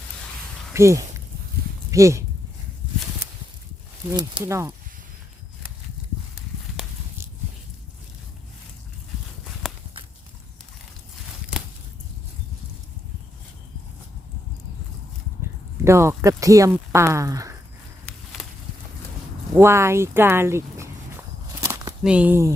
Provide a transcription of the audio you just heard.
พี่ พี่ นี่พี่น้อง ดอกกระเทียมป่า Wild garlic นี่